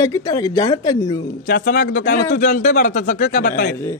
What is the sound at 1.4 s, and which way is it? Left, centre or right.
A man's voice, left.